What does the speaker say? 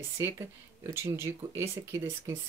Seca, eu te indico esse aqui da Skin.